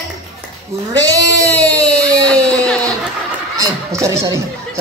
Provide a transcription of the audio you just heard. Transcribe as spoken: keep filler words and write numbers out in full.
Ray! Ay, sorry, sorry.